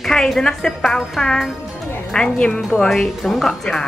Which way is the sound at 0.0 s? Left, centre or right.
Centre.